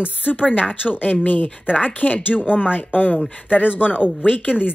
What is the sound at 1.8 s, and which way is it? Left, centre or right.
Speech, left.